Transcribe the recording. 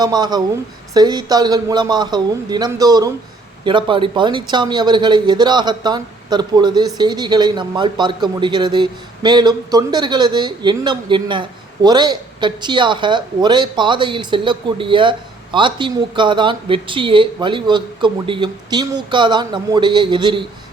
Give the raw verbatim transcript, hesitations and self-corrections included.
மூலமாகவும் செய்தித்தாள்கள் மூலமாகவும் தினம்தோறும் எடப்பாடி பழனிசாமி அவர்களை எதிராகத்தான் தற்பொழுது செய்திகளை நம்மால் பார்க்க முடிகிறது. மேலும் தொண்டர்களது எண்ணம் என்ன? ஒரே கட்சியாக ஒரே பாதையில் செல்லக்கூடிய அதிமுக தான் வெற்றியே வழிவகுக்க முடியும். திமுக தான் நம்முடைய எதிரி.